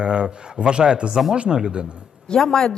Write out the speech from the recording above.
Вважаєте заможною людиною? Я маю.